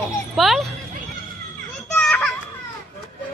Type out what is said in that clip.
पळ.